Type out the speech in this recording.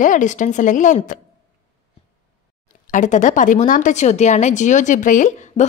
Distance അല്ലെങ്കിൽ length. അടുത്തത് 13-ാമത്തെ ചോദ്യമാണ്. ജിയോജിബ്രയിൽ